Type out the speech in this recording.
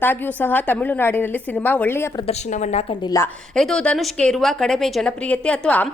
ಹೊರತಾಗಿಯೂ ಸಹ ತಮಿಳುನಾಡಿನಲ್ಲಿ ಸಿನಿಮಾ ಒಳ್ಳೆಯ ಪ್ರದರ್ಶನವನ್ನ ಕಂಡಿಲ್ಲ. ಇದು ಧನುಷ್ಗೆ ಇರುವ ಕಡಿಮೆ ಜನಪ್ರಿಯತೆ ಅಥವಾ